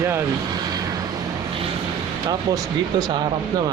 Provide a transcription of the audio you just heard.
Yan. Tapos dito sa harap naman.